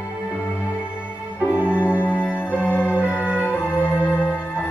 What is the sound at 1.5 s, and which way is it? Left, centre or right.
Music, right.